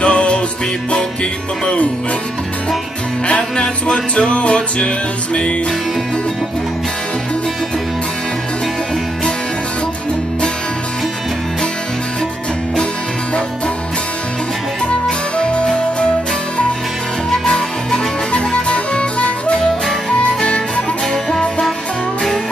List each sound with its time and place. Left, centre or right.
0.0 s music: left
3.3 s music: left
15.0 s music: left
17.5 s music: left